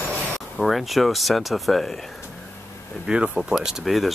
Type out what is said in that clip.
Rancho Santa Fe. A beautiful place to be. There's